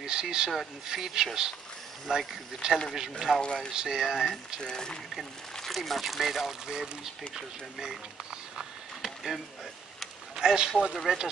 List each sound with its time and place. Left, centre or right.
0.0 s speech: centre
3.0 s speech: centre
3.3 s speech: left
3.7 s speech: centre
4.6 s speech: centre
5.6 s speech: centre
8.5 s a sound: centre
10.3 s a sound: centre
10.9 s speech: centre